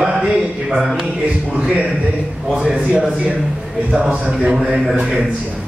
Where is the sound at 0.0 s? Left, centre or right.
Centre.